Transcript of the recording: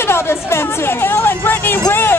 Dispenser Hill and Brittany Rue.